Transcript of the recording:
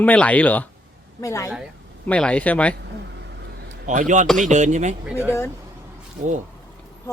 ไม่ไหลเหรอ ไม่ไหล ไม่ไหลใช่ไหม อ๋อยอดไม่เดินใช่ไหม ไม่เดิน โอ้